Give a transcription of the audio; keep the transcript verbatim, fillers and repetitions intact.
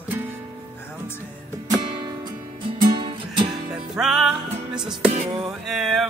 Mountain that promises forever.